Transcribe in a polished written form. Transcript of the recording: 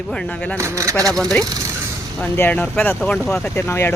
ಹಣ್ಣು ಅವೆಲ್ಲ 100 ರೂಪಾಯ್ದಾಗ ಬಂದ್ರಿ. ಒಂದು 200 ರೂಪಾಯ್ದಾಗ ತೊಗೊಂಡು ಹೋಗಕತ್ತೀರಿ ನಾವು.